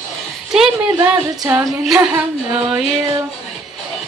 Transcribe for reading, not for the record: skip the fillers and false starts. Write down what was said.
Take me by the tongue and I'll know you.